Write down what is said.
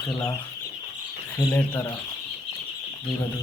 খেলা খেলের তারা দৌড়াদৌড়ি।